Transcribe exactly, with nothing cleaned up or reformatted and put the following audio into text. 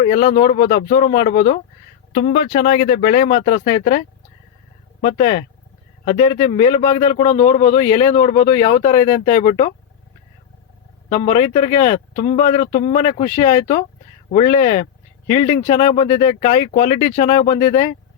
ಎಲ್ಲ ನೋಡ್ಬೋದು, ಅಬ್ಸರ್ವ್ ಮಾಡ್ಬೋದು. ತುಂಬ ಚೆನ್ನಾಗಿದೆ ಬೆಳೆ ಮಾತ್ರ ಸ್ನೇಹಿತರೆ. ಮತ್ತು ಅದೇ ರೀತಿ ಮೇಲ್ಭಾಗದಲ್ಲಿ ಕೂಡ ನೋಡ್ಬೋದು, ಎಲೆ ನೋಡ್ಬೋದು ಯಾವ ಥರ ಇದೆ ಅಂತ ಹೇಳ್ಬಿಟ್ಟು. ನಮ್ಮ ರೈತರಿಗೆ ತುಂಬ ಅಂದರೆ ತುಂಬಾ ಖುಷಿ ಆಯಿತು. ಒಳ್ಳೆ ಈಲ್ಡಿಂಗ್ ಚೆನ್ನಾಗಿ ಬಂದಿದೆ, ಕಾಯಿ ಕ್ವಾಲಿಟಿ ಚೆನ್ನಾಗಿ ಬಂದಿದೆ.